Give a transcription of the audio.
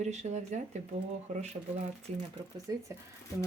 Вирішила взяти, бо хороша була акційна пропозиція. Думаю,